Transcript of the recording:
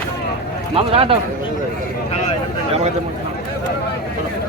মামু, দাও।